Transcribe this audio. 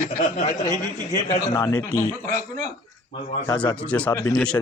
नानेटी ह्या जातीचे साप बिनविषारी.